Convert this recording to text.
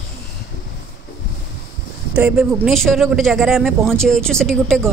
ତ ଏବେ ଭୁବନେଶ୍ୱରର ଗୋଟେ ଜାଗାରେ ଆମେ ପହଞ୍ଚି ଯାଇଛୁ। ସେଠି ଗୋଟେ।